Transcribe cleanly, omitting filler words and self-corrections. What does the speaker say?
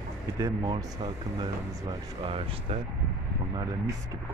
Bir de mor salkımlarımız var şu ağaçta. Onlar da mis gibi.